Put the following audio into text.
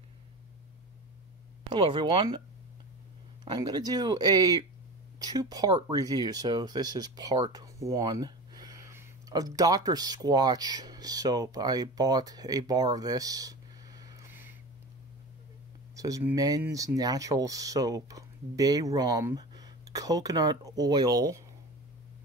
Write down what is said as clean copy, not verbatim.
Hello everyone. I'm going to do a two-part review, so this is part one of Dr. Squatch soap. I bought a bar of this. It says Men's Natural Soap, Bay Rum, Coconut Oil.